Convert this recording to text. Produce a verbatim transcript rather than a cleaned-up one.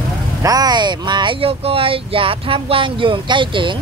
Rồi, mời vô coi và tham quan vườn cây kiểng.